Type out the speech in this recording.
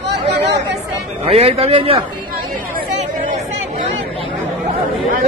Ahí está bien ya.